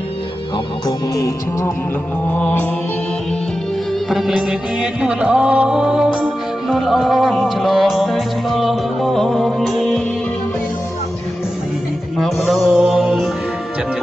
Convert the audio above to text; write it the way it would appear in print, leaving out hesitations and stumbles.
កំពុងចំលងព្រឹកល្ងាចនួនអងនួនអងឆ្លងទៅឆ្លងមក មកម្ដងចិត្ត។